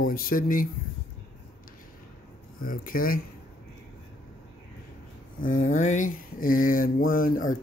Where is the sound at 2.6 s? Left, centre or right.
Left.